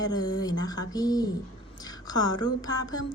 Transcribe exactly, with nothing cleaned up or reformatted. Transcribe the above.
เลยนะคะพี่ ขอรูปภาพเพิ่ม